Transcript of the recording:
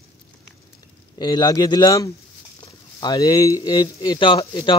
এই লাগিয়ে দিলাম। আর এটা।